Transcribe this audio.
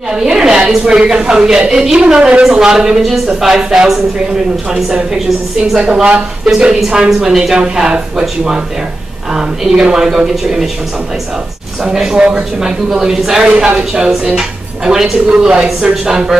Now the internet is where you're going to probably get, even though that is a lot of images, the 5,327 pictures, it seems like a lot, there's going to be times when they don't have what you want there. And you're going to want to go get your image from someplace else. So I'm going to go over to my Google Images. I already have it chosen. I went into Google, I searched on birds.